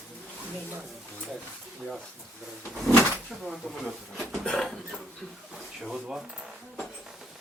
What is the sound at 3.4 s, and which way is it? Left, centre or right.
Speech, centre.